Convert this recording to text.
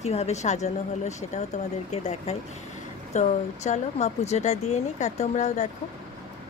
কিভাবে সাজানো হলো সেটাও তোমাদেরকে দেখাই। তো চলো মা পুজোটা দিয়ে নিক আর তোমরাও দেখো।